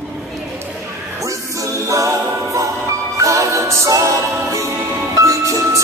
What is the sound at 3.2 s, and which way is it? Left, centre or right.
Music, right.